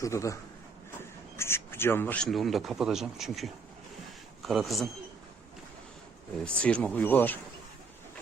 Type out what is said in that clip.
Şurada da küçük bir cam var. Şimdi onu da kapatacağım. Çünkü kara kızın sıyırma huyu var.